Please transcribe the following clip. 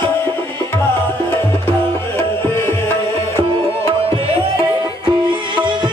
(no speech)